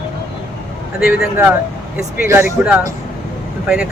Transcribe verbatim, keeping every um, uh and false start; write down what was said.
అదేవిధంగా ఎస్పీ గారికి కూడా పైన.